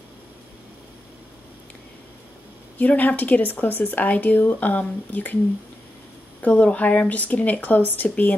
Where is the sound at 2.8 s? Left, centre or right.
Left.